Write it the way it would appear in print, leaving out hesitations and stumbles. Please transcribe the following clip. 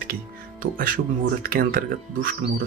की। तो अशुभ मुहूर्त के अंतर्गत दुष्ट मुहूर्त।